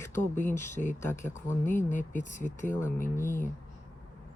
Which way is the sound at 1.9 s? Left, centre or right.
Left.